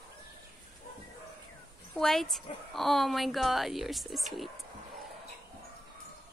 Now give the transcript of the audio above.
White. Oh my god, you're so sweet.